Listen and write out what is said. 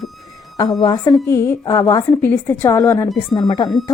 ఆ వాసనకి ఆ వాసన పీలిస్తే చాలు అని అనిపిస్తుంది అనమాట. అంత.